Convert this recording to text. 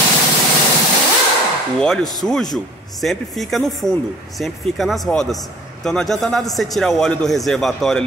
O óleo sujo sempre fica no fundo, sempre fica nas rodas. Então não adianta nada você tirar o óleo do reservatório.